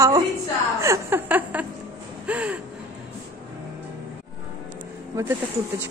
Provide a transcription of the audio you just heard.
Вот эта курточка.